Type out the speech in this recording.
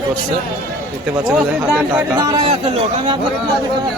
করছে, দেখতে পাচ্ছেন যে হাতে টাকা।